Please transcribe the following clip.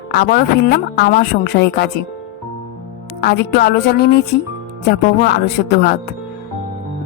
আবারও ফিরলাম আমার সংসারের কাজে। আজ একটু আলু চালিয়ে নিয়েছি, চাপাবো আলু সেদ্ধ ভাত।